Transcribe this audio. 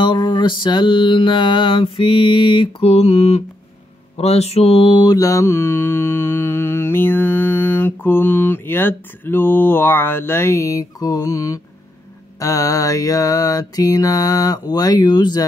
أرسلنا فيكم رسولا منكم يتلو عليكم آياتنا.